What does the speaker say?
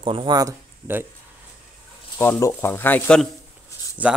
Còn hoa thôi. Đấy. Còn độ khoảng 2 cân. Giá.